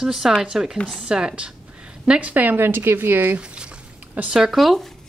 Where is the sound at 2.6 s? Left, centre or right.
Right.